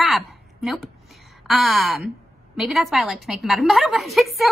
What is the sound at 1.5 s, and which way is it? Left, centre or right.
A woman's voice, centre.